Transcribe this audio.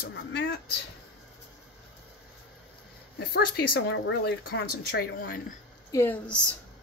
On my mat. The first piece I want to really concentrate on is